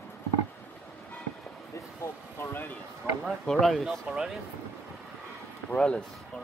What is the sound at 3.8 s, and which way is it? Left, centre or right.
Speech, centre.